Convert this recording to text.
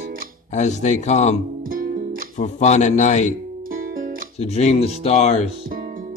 as they come for fun at night, to dream the stars.